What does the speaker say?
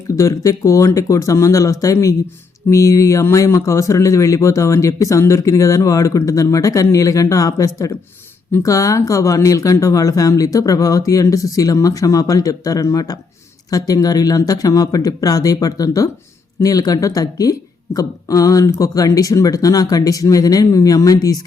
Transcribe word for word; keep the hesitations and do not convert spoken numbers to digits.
దొరికితే కో అంటే కోటి సంబంధాలు వస్తాయి, మీ మీ అమ్మాయి మాకు అవసరం లేదు వెళ్ళిపోతామని చెప్పి సందు దొరికింది కదా అని వాడుకుంటుంది అనమాట. కానీ నీలకంఠం ఆపేస్తాడు. ఇంకా ఇంకా నీలకంఠం వాళ్ళ ఫ్యామిలీతో ప్రభావతి అంటే సుశీలమ్మ క్షమాపణలు చెప్తారనమాట. సత్యం గారు వీళ్ళంతా క్షమాపణ చెప్పి ప్రాధేయపడటంతో నీలకంఠం తగ్గి ఇంకా ఒక కండిషన్ పెడతాను, ఆ కండిషన్ మీదనే మీ అమ్మాయిని తీసుకు.